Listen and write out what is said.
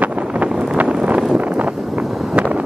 (no speech)